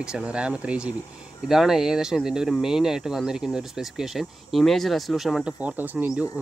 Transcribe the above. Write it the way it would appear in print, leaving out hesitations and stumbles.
ആണ്, റാം 3 GB. ഇതാണ് ഏകദേശം ഇതിന്റെ ഒരു മെയിനായിട്ട് വന്നിരിക്കുന്ന ഒരു specification. Image resolution വന്നിട്ട് 4000 ഇൻറ്റു